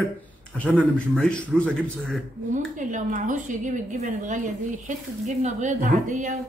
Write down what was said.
عشان أنا مش معيش فلوس أجيب سايح. وممكن لو معهوش يجيب الجبن الغالية دي، حتة جبنه بيضة عادية.